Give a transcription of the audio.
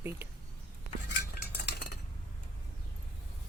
पीठ.